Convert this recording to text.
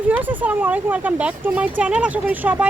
Viewers, আসসালামু আলাইকুম, welcome back to my channel. আশা করি সবাই